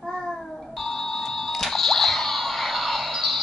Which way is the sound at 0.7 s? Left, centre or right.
Centre.